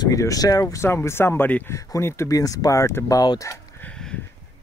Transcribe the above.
Video, share some with somebody who need to be inspired about.